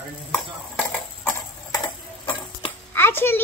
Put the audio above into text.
Actually,